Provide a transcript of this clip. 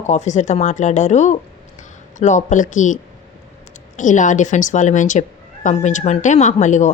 ఒక ఆఫీసర్తో మాట్లాడారు. లోపలికి ఇలా డిఫెన్స్ వాళ్ళమే అని చెప్పి పంపించమంటే మాకు మళ్ళీ.